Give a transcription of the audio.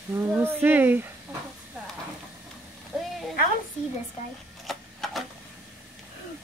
Well, we'll see. I want to see this guy.